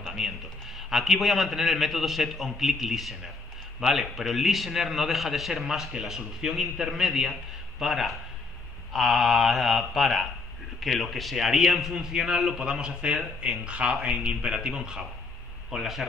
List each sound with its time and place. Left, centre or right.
0.1 s a man's voice: centre